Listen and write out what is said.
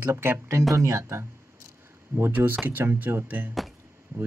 मतलब कैप्टन तो नहीं आता, वो जो उसके चमचे होते हैं। वो।